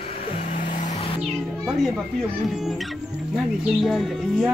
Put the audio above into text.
Bali empapiyo omulundi gumu nali ekyennyanja.